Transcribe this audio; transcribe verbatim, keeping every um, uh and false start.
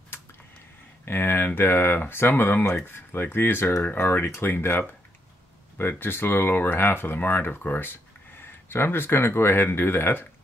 And uh, some of them, like, like these, are already cleaned up, but just a little over half of them aren't, of course. So I'm just gonna go ahead and do that.